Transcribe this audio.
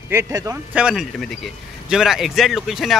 8700 में। देखिए जो मेरा एग्जैक्ट लोकेशन है।